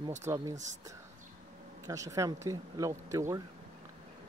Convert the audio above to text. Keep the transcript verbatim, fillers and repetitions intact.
Måste vara minst kanske femtio eller åttio år.